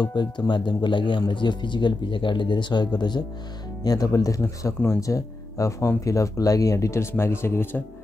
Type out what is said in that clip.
उपयुक्त माध्यमको लागि हामीलाई चाहिँ यो फिजिकल भिजा कार्डले धेरै सहयोग गर्दछ। यहाँ तपाईँले देख्न सक्नुहुन्छ, फर्म फिलअपको लागि यहाँ डिटेल्स मागिसकेको छ।